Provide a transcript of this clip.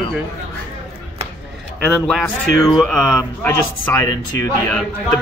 Okay. And then last two, I just side into the.